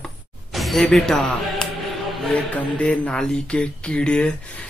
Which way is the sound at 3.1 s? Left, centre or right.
Centre.